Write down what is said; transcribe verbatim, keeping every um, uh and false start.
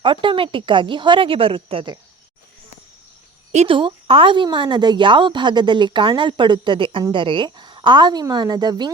Automatic ಆಗಿ ಹೊರಗೆ ಬರುತ್ತದೆ. ಇದು ಆ ವಿಮಾನದ ಯಾವ ಭಾಗದಲ್ಲಿ ಕಾಣಲ್ಪಡುತ್ತದೆ ಅಂದರೆ ಆ ವಿಮಾನದ ವಿಂಗ್.